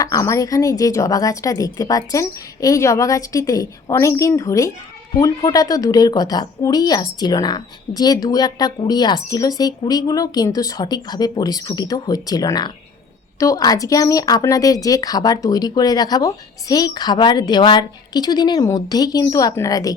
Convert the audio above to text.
আমার এখানে যে জবা গাছটা দেখতে পাচ্ছেন, এই জবা গাছটিতে অনেক দিন ধরেই ফুল ফোটা তো দূরের কথা, কুড়িই আসছিল না। যে দু একটা কুড়ি আসছিল সেই কুড়িগুলো কিন্তু সঠিকভাবে পরিস্ফুটিত হচ্ছিল না। তো আজকে আমি আপনাদের যে খাবার তৈরি করে দেখাবো, সেই খাবার দেওয়ার কিছুদিনের মধ্যেই কিন্তু আপনারা